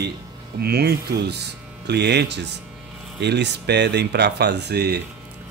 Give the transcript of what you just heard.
Muitos clientes, eles pedem para fazer.